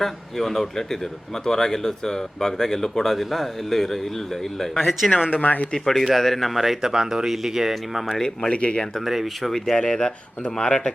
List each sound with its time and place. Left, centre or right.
0.0 s speech: centre
5.4 s speech: left
5.7 s speech: centre
8.2 s speech: centre
8.5 s speech: left
9.0 s speech: centre
9.7 s speech: centre